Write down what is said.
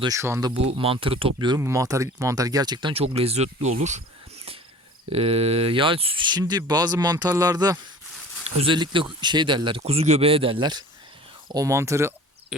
Şu anda bu mantarı topluyorum. Bu mantar gerçekten çok lezzetli olur. Ya şimdi bazı mantarlarda özellikle şey derler, kuzu göbeği derler. O mantarı.